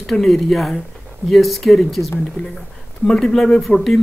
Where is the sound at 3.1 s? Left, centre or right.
Centre.